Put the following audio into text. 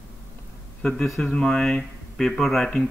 So this is my paper writing.